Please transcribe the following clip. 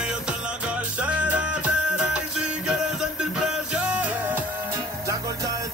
En la cartera, tera, y si quieres sentir presión, la corta.